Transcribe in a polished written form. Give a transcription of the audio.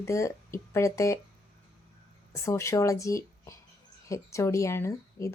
ഇത് ഇപ്പോഴത്തെ sociology HOD ആണ്.